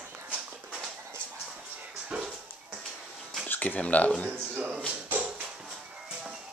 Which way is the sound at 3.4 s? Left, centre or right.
Left.